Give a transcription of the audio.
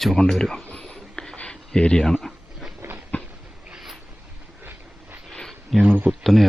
പോകേണ്ട ഒരു ഏരിയ ആണ്. ഞങ്ങൾ കുത്തനെ.